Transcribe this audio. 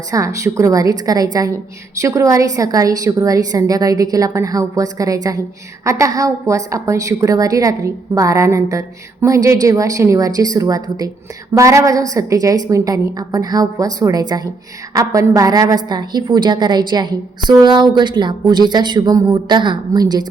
हा शुक्रवारीच करायचा आहे. शुक्रवारी सकाळी, शुक्रवारी संध्याकाळी देखील आपण हा उपवास करायचा आहे. आता हा उपवास आपण शुक्रवारी रात्री 12 नंतर, म्हणजे जेव्हा शनिवारची सुरुवात होते, 12 वाजून 47 मिनिटांनी आपण हा उपवास सोडायचा आहे. आपण 12 वाजता ही पूजा करायची आहे. 16 ऑगस्टला पूजेचा शुभ मुहूर्त हा म्हणजेच.